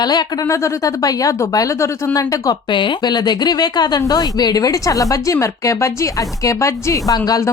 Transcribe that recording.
అలా ఎక్కడన్నా దొరుకుతుంది భయ్యా, దుబాయ్ లో దొరుకుతుందంటే గొప్పే. వీళ్ళ దగ్గర ఇవే కాదండో, వేడివేడి చల్ల బజ్జీ, మిరపకాయ బజ్జీ, అట్టికాయ బజ్జీ, బంగాళదుంప.